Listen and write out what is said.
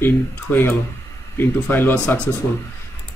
Print হয়ে গেল, print to file was successful.